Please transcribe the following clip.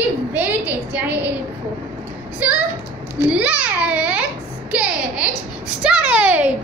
It's very tasty. I ate it before. So let's get started.